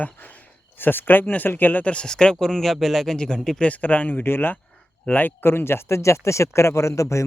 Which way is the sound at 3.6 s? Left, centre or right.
Left.